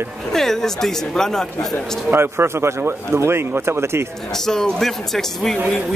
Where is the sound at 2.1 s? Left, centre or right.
Right.